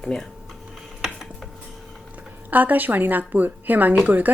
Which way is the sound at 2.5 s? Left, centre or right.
Right.